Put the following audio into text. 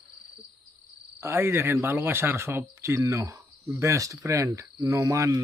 এই দেখেন ভালোবাসার সব চিহ্ন, বেস্ট ফ্রেন্ড নোমান।